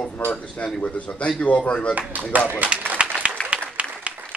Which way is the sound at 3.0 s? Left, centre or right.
Right.